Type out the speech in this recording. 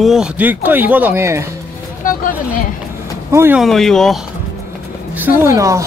おお、でっかい岩だね。なんかあるね。何あの岩。すごいな。